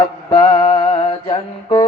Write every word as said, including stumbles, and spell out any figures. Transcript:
আব্বা জান।